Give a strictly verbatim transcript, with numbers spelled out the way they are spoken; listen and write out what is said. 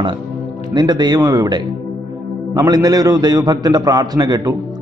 നിന്റെ ദൈവം എവിടെ? നമ്മൾ ഇന്നലെ ഒരു ദൈവഭക്തന്റെ പ്രാർത്ഥന കേട്ടു.